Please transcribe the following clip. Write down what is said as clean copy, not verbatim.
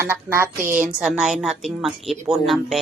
Anak natin, sanay nating mag-ipon ng pera.